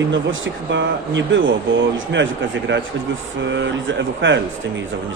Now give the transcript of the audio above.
Nowości chyba nie było, bo już miałeś okazję grać choćby w lidze EWHL z tymi zawodniczkami.